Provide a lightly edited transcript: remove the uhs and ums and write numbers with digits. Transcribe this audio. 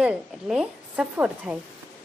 એટલે સફળ થાય.